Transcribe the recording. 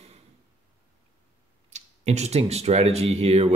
Interesting strategy here.